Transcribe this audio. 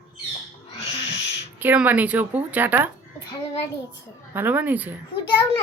কিরম বানিয়েছে অপু চাটা? ভালো বানিয়েছে। ভালো বানিয়েছে। ফুটাও না।